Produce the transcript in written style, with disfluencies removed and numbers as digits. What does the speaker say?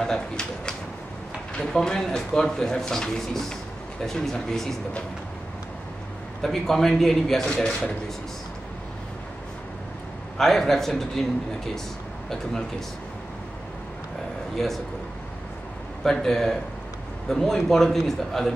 Terhadap kita. The comment has got to have some basis. There should be some basis in the comment. Tapi komen dia ini biasa tidak ada basis. I have represented him in a case, a criminal case, years ago. But the more important thing is the